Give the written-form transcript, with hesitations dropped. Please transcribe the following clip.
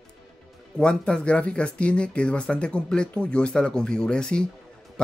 Cuántas gráficas tiene, que es bastante completo. Yo esta la configuré así.